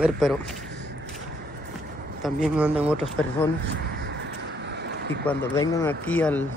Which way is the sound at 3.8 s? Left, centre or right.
Right.